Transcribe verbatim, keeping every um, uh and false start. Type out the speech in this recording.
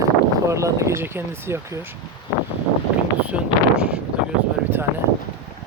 Farlarını gece kendisi yakıyor. Gündüz söndürüyor. Şurada göz var bir tane.